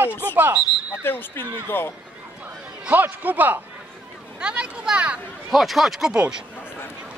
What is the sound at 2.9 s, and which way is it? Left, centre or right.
Speech, right.